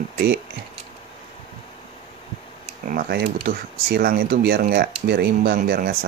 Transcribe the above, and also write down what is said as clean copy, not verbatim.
Makanya butuh silang itu biar imbang, biar nggak.